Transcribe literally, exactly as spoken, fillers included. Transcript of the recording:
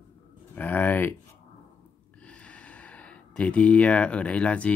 Đấy. Thế thì ở đây là gì?